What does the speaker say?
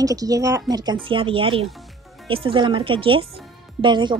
Que aquí llega mercancía diario. Esta es de la marca Guess, verde con